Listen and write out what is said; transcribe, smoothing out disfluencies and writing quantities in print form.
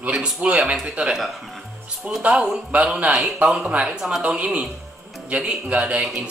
2010 ya main Twitter ya? 10 tahun baru naik tahun kemarin sama tahun ini. Jadi nggak ada yang.